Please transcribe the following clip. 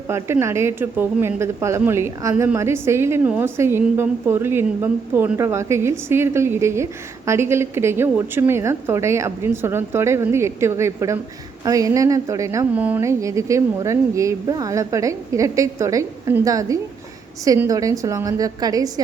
பாட்டு நடையற்று போகும் என்பது பழமொழி. அந்த மாதிரி செயலின் ஓசை இன்பம், பொருள் இன்பம் போன்ற வகையில் சீர்கள் இடையே அடிகளுக்கிடையே ஒற்றுமை தான் தொடை அப்படின்னு சொல்கிறோம். தொடை வந்து 8 வகைப்படும். அவை என்னென்ன தொடைனா மோனை, எதுகை, முரண், ஏய்பு, அளபடை, இரட்டை தொடை, அந்தாதி, செந்தொடைன்னு சொல்லுவாங்க. அந்த கடைசி.